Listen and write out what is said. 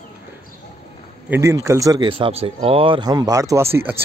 Indian culture के हिसाब से। और हम भारतवासी अच्छे।